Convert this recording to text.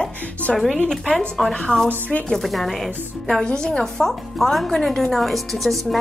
So it really depends on how sweet your banana is. Now using a fork, all I'm going to do now is to just